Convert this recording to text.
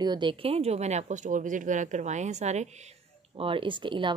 देखें जो मैंने आपको स्टोर विज़िट वगैरह करवाए हैं सारे। और इसके अलावा।